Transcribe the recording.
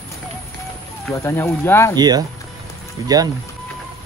Cuacanya hujan. Iya. Hujan.